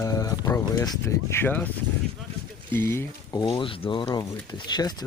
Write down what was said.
Провести час і оздоровитись. Щастя.